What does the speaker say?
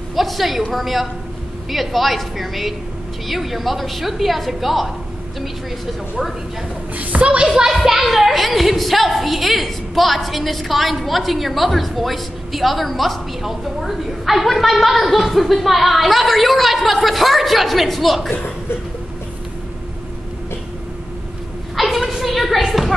What say you, Hermia? Be advised, fair maid. To you, your mother should be as a god. Demetrius is a worthy gentleman. So is Lysander! In himself he is, but in this kind, wanting your mother's voice, the other must be held the worthier. I would my mother looked with my eyes. Rather your eyes must with her judgments look! I do entreat your grace to